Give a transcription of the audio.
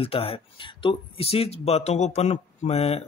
मिलता है। तो इसी बातों को अपन मैं।